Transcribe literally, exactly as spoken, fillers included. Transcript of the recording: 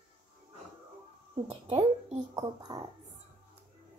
Into two equal parts.